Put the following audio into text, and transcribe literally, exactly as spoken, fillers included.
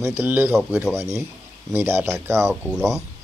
မေတလေထောပွေထောပါနေမေဒါတာကောကူလော။